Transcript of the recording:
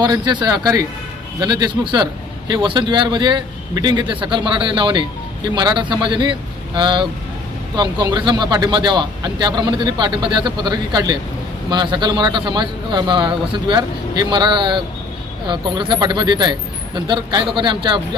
पवार यांचे सहकारी गणेश देशमुख सर हे वसंत विहारमध्ये मिटिंग घेतले सकल मराठा या नावाने, की मराठा समाजाने काँग्रेसला पाठिंबा द्यावा आणि त्याप्रमाणे त्यांनी पाठिंबा द्यायचं पत्रकही काढले. सकल मराठा समाज वसंत विहार हे काँग्रेसला पाठिंबा देत आहे. नंतर काही लोकांनी आमच्या.